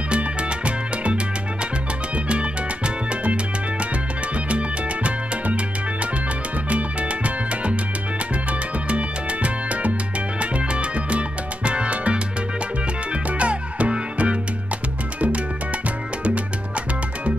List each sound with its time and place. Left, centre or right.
0.1 s music: right
2.2 s music: right
4.5 s music: right
6.7 s music: right